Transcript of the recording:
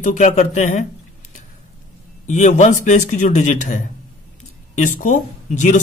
तो क्या करते हैं, ये वंस प्लेस की जो डिजिट है इसको 0।